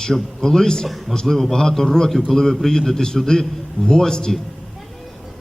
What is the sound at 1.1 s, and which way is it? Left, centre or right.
A man's voice, centre.